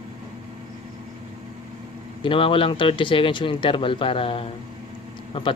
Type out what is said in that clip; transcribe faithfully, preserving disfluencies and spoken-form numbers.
Ginawa ko lang thirty seconds yung interval para.